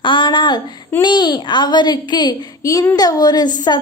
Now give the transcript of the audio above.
ஆனால் நீ அவருக்கு இந்த ஒரு